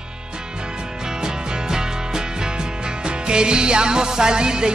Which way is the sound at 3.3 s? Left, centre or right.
Right.